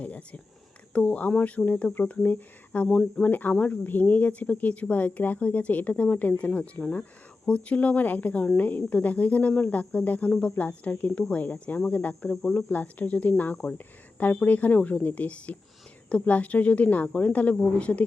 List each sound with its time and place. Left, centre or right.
0.0 s a sound: left
0.9 s speech: left
12.3 s speech: centre
12.7 s speech: left